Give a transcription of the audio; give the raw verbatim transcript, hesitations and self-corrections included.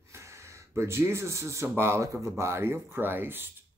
But Jesus is symbolic of the body of Christ.